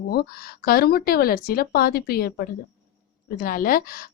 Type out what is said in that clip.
கருமுட்டை வளர்ச்சியில பாதிப்பு ஏற்படுது. இதனால